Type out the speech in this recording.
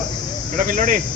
Madam, ಇಲ್ಲಿ ನೋಡಿ.